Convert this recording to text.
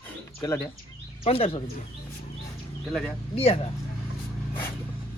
કેટલા થયા? 1500 રૂપિયા. કેટલા થયા? 2000.